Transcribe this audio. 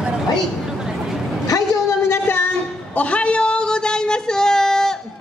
はい、会場の皆さん、おはようございます。